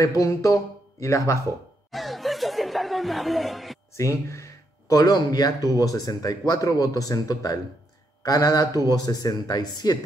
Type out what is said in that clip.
Repuntó y las bajó. ¡Eso es imperdonable! ¿Sí? Colombia tuvo 64 votos en total, Canadá tuvo 67.